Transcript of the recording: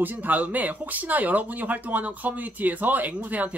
보신 다음에 혹시나 여러분이 활동하는 커뮤니티에서 앵무새한테